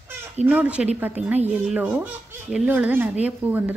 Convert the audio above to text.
இன்னொரு செடி பார்த்திங்கன்னா எல்லோவில் தான் நிறைய பூ வந்துருக்கு.